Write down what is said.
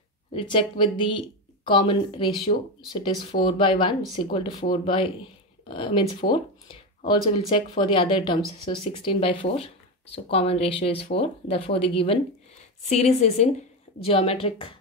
We'll check with the common ratio. So it is 4 by 1 is equal to 4 by means 4. Also we'll check for the other terms. So 16 by 4. So common ratio is 4. Therefore the given series is in geometric.